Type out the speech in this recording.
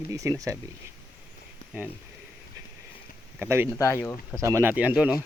Hindi sinasabi. Yan. Katawid na tayo. Kasama natin andun, no?